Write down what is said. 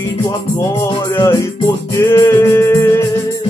Tua glória e poder.